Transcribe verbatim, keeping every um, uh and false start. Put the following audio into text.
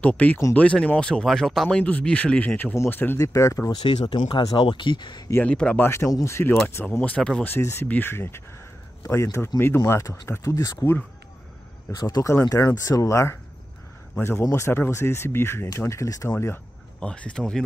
Topei com dois animais selvagens, olha o tamanho dos bichos ali, gente. Eu vou mostrar ele de perto pra vocês, ó. Tem um casal aqui e ali pra baixo tem alguns filhotes, ó. Vou mostrar pra vocês esse bicho, gente. Olha, entrou pro meio do mato, ó. Tá tudo escuro. Eu só tô com a lanterna do celular, mas eu vou mostrar pra vocês esse bicho, gente. Onde que eles estão ali, ó. Ó, vocês estão vindo?